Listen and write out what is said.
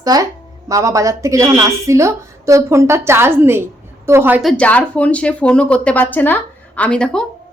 তাই বাবা বাজার থেকে যখন আসছিল তো ফোনটা চার্জ নেই, তো হয়তো যার ফোন সে ফোনও করতে পারছে না। আমি দেখো।